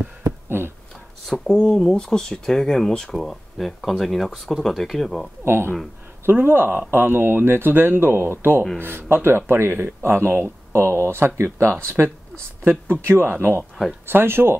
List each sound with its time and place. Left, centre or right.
0.2 s a sound: right
1.2 s speech: centre
5.4 s speech: right